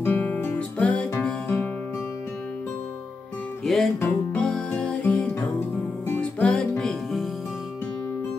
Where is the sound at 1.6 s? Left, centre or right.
Left.